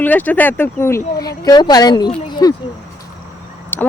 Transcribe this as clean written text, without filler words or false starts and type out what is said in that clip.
গাছটাতে এত কুল কেউ পারেনি।